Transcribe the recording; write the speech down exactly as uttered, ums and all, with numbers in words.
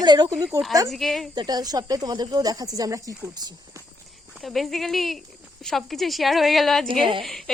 আমরা এরকমই করতাম। আজকে তো এটা সবটাই তোমাদেরকেও দেখাচ্ছি যে আমরা কি করছি। তো বেসিক্যালি সবকিছু শেয়ার হয়ে গেল আজকে। হ্যাঁ।